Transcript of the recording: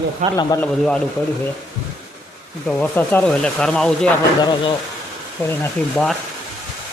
ખાટલા બાટલા બધું આડું પડ્યું છે. તો વરસાદ ચાલુ એટલે ઘરમાં આવવું જોઈએ. આપણે દરવાજો ખોલી નાખી બહાર.